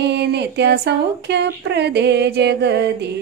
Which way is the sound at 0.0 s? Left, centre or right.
Right.